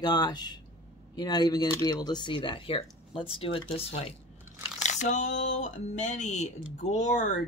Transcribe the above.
Gosh, you're not even going to be able to see that. Here, let's do it this way. So many gorgeous.